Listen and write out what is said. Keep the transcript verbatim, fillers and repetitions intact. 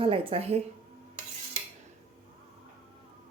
घालायचं आहे.